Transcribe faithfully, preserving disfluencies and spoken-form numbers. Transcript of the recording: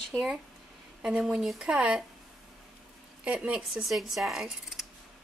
Here, and then when you cut, it makes a zigzag.